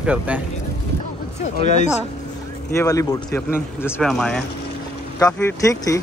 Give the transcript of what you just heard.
करते हैं। और गाइस ये वाली बोट थी अपनी जिस पे हम आए हैं, काफ़ी ठीक थी।